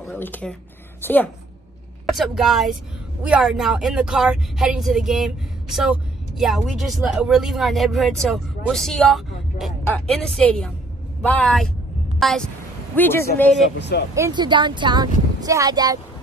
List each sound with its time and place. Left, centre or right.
0.0 s a man's voice: centre
13.7 s speech: left
14.1 s speech: centre